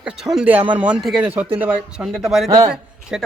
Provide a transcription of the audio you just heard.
ছন্দে আমার মন থেকে যে সত্যিটা ছন্দেটা বাড়িতে সেটা।